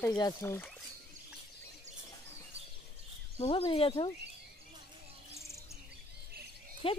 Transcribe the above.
जात हो, महुआ भी नहीं जात हो। खेत।